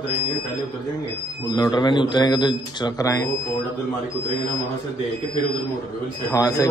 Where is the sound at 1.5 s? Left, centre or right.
Centre.